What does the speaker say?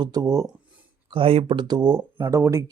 அச்சுறுத்தவோ காயப்படுத்தவோ நடவடிக்கை.